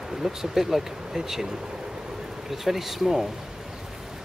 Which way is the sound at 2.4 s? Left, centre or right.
Centre.